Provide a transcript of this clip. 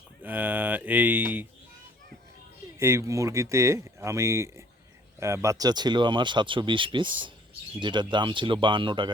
এই মুরগিতে আমি বাচ্চা ছিল আমার 720 পিস, যেটার দাম ছিল 52 টাকা।